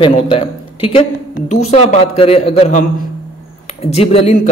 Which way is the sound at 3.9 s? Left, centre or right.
Left.